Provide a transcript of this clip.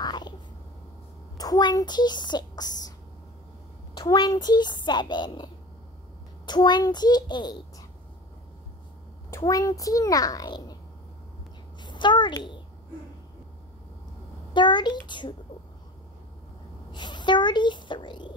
26, 27, 28, 29, 30, 32, 33.